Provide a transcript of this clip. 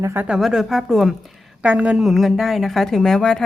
นะคะ แต่ว่าโดยภาพรวมการเงินหมุนเงินได้นะคะ ถึงแม้ว่า